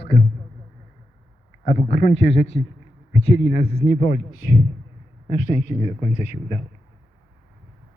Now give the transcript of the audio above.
A w gruncie rzeczy chcieli nas zniewolić. Na szczęście nie do końca się udało.